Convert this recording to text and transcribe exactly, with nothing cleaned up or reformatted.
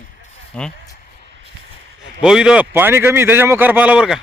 हं? भाऊ, इथं पाणी कमी, त्याच्यामुळे करपा आला बरं का.